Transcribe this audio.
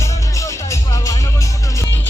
ఆయన కొనుక్కుంటుండు.